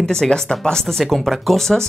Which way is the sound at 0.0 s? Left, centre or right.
Centre.